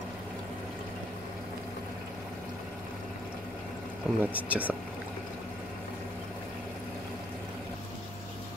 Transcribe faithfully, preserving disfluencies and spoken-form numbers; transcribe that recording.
こんなちっちゃさ。